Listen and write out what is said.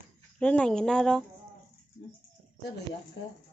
Rwnai na ro.